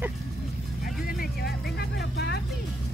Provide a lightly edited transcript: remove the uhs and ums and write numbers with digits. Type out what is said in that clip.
Ayúdeme a llevar. Venga, pero papi.